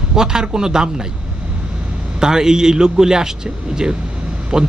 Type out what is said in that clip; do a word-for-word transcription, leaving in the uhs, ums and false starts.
কথার কোনো দাম নাই। তার এই এই লোকগুলি আসছে, এই যে।